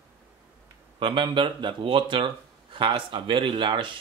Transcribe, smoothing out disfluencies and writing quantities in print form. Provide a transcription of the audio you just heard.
Remember that water has a very large